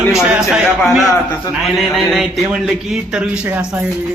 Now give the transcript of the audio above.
विषय असा आहे, नाही नाही नाही नाही, ते म्हणले की तर विषय असा आहे.